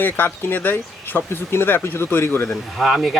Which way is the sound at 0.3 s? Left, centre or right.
Left.